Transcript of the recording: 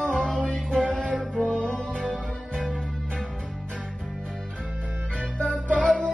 Mi cuerpo. Tanto.